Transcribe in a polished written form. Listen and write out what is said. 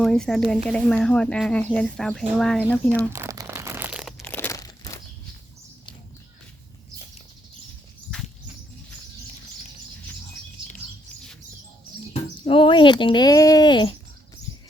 ยสาวเดือนก็ได้มาฮอดเฮือนสาวแพรวาแล้วเนาะพี่น้อง โอ้ยเฮ็ดหยังเด้